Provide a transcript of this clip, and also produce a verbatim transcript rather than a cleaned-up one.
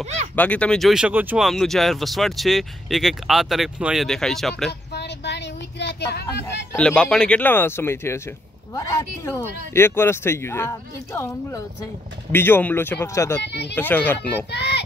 બાકી તમે જોઈ શકો છો, આમનું જે વસવાટ છે એ કંઈક આ તરફનું અહીંયા દેખાય છે આપણે. એટલે બાપાને કેટલા સમય થયો છે? એક વર્ષ થઈ ગયું છે. બીજો હુમલો છે. બીજો હુમલો છે પક્ષાઘાત પક્ષાઘાતનો.